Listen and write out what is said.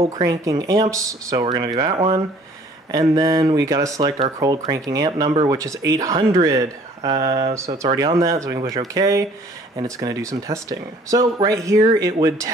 Cranking amps, so we're gonna do that one. And then we gotta select our cold cranking amp number, which is 800. So it's already on that, so we can push OK, and it's gonna do some testing. So right here, it would